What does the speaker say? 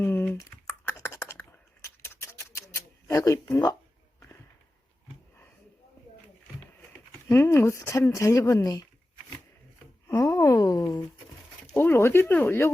아이고, 이쁜 거. 옷을 참 잘 입었네. 오, 옷을 어디를 올려고.